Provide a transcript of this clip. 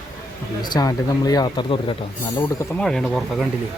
അപ്പോൾ ഈ സ്റ്റാൻഡിൽ നമ്മൾ യാത്ര തുടരട്ടോ. നല്ല ഒടുക്കത്തെ മഴയാണ് പുറത്തൊക്കെ കണ്ടില്ലേ.